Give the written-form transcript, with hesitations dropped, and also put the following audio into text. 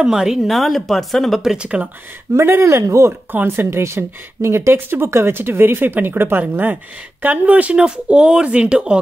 மாதிரி நாலு பார்ட்ஸாக நம்ம பிரிச்சுக்கலாம். Mineral and or concentration, நீங்கள் டெக்ஸ்ட் புக்கை வச்சுட்டு வெரிஃபை பண்ணி கூட பாருங்களேன். Conversion of ores into